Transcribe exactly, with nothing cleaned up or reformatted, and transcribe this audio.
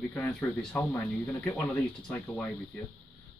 We're going through this whole manual. You're gonna get one of these to take away with you.